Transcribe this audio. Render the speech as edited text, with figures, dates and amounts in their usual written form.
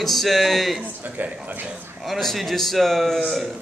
I'd say, Okay. Honestly, just.